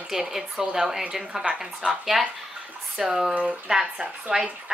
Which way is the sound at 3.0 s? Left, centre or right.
Centre.